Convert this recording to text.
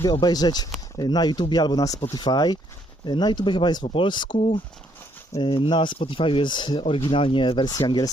Obejrzeć na YouTubie albo na Spotify. Na YouTube chyba jest po polsku. Na Spotify jest oryginalnie wersja angielska.